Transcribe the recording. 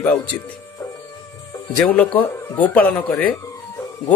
ଉଚିତ। ଯେଉଁ ଲୋକ ଗୋପାଳନ କରେ।